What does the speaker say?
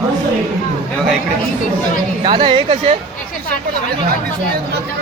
हे बघा इकडे. दादा, हे कसे?